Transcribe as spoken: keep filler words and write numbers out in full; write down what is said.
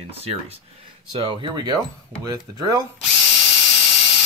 In series. So here we go with the drill.